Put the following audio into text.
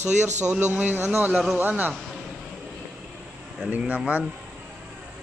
Sawyer, solo mo yung ano, laruan ah. Galing naman.